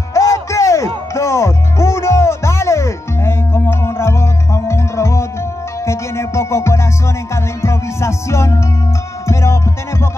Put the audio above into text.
En 3, 2, 1, dale. Ey, como un robot que tiene poco corazón en cada improvisación, pero tenés poca.